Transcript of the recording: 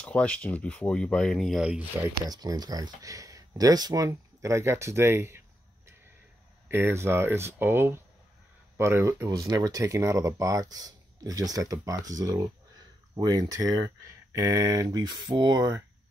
Questions before you buy any of these diecast planes, guys. This one that I got today is old, but it was never taken out of the box. It's just that the box is a little wear and tear. And before